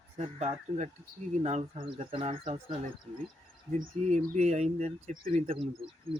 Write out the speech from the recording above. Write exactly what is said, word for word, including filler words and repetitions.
Sir, bathroom కట్టించి నాలుగు సంవ- గత నాలుగు సంవత్సరాలు అవుతుంది. దీనికి ఎంబీఏ అయిందని చెప్పారు ఇంతకుముందు.